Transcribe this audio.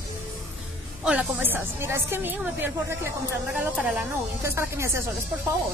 Hola, ¿cómo estás? Mira, es que mi hijo me pidió el favor de que le comprara un regalo para la novia, entonces para que me asesores, por favor.